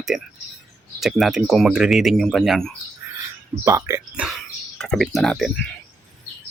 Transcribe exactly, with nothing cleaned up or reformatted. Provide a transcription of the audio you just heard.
Natin. Check natin kung magre-reading yung kanyang bucket. Kakabit na natin.